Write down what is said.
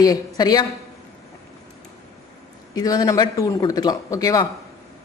சரியா? இது வந்து நம்ம 2ன்னு கொடுத்துக்கலாம். ஓகேவா?